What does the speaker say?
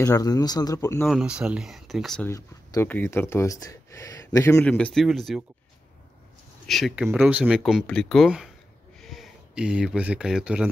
El arnés no saldrá por... No, no sale. Tiene que salir. Tengo que quitar todo este. Déjenme lo investigo y les digo. Chequen, bro, se me complicó. Y pues se cayó todo el.